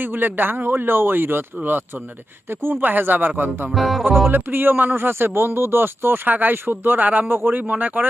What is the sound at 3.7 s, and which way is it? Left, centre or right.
Music, centre.